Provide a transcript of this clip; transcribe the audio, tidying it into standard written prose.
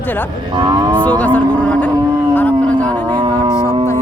জেলার চৌগাছার গরুর হাটে। আর আপনারা জানেন এই হাট সপ্তাহে